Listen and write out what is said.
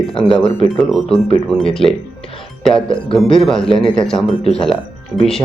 अंगावर पेट्रोल ओतून पेटवून घेतले. त्यात गंभीर भाजल्याने त्याचा मृत्यू झाला. विशाल.